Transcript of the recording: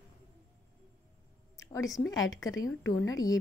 और इसमें ऐड कर रही हूँ टोनर। ये।